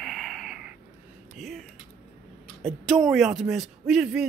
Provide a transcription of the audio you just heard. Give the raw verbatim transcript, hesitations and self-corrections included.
Yeah. And don't worry, Optimus. We defeated.